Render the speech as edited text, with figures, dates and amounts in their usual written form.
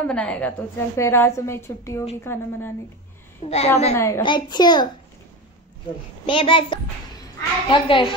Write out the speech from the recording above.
बनाएगा तो चल फिर आज तो मेरी छुट्टी होगी खाना बनाने की। क्या बनाएगा? अच्छा। मैं बस थक गए।